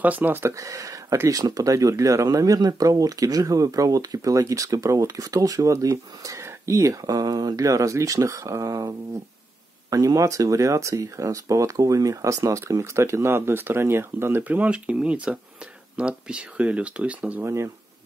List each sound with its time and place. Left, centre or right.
0.0 s speech: right
0.4 s speech: right; by 17.4 s centre
17.4 s speech: right